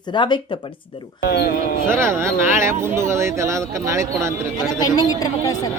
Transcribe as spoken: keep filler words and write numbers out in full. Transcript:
ವ್ಯಕ್ತಪಡಿಸಿದರು. ಸರ್, ನಾಳೆ ಮುಂದೆ ಹೋಗೋದೈತಲ್ಲ, ಅದಕ್ಕೆ ನಾಳೆ ಕೊಡ ಅಂತ್ರಿ. Pending ಇಟ್ಟಿರ್ಬೇಕಲ್ಲ sir.